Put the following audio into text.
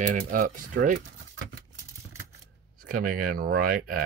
Standing up straight. It's coming in right at.